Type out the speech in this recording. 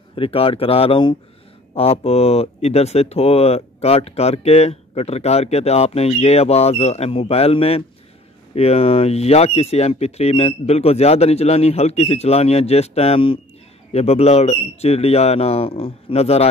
Record करा रहा हूँ। आप इधर से थोड़ा काट करके, कटर करके तो आपने ये आवाज़ मोबाइल में या किसी MP3 में बिल्कुल ज़्यादा नहीं चलानी, हल्की सी चलानी है। जिस टाइम ये बबलड़ चिड़िया ना नज़र आए।